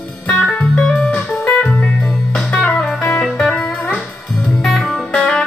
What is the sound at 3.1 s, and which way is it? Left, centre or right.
Music, centre.